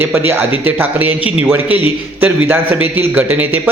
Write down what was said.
पदी आदित्य ठाकरे यांची निवड केली, तर विधानसभेतील गटनेतेपदी.